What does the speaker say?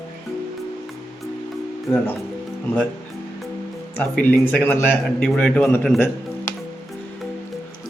ഇത് കണ്ടോ, നമ്മൾ ആ ഫില്ലിങ്സൊക്കെ നല്ല അടിപൊളിയായിട്ട് വന്നിട്ടുണ്ട്.